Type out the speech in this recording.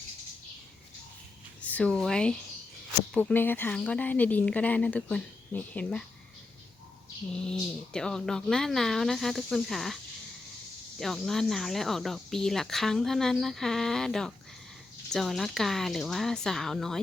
สวย ปลูกในกระถางก็ได้ในดินก็ได้นะทุกคน นี่เห็นปะ นี่จะออกดอกหน้าหนาวนะคะ ทุกคนค่ะ จะออกหน้าหนาวและออกดอกปีละครั้งเท่านั้นนะคะ ดอก จอละกาหรือว่าสาวน้อย